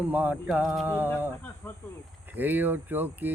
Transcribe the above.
মাটা খেয়েও চকি।